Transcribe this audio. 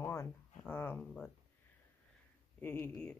But you